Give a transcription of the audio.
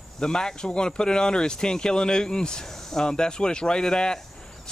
The max we're going to put it under is 10 kilonewtons. That's what it's rated at.